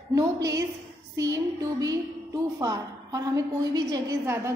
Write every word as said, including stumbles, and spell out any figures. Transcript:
No place seemed to be too far, और हमें कोई भी जगह ज़्यादा।